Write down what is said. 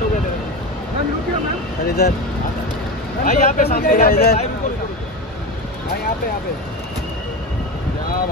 Sir इधर। भाई यहाँ पे सामने, इधर। भाई रुको रुको, भाई यहाँ पे, यहाँ पे।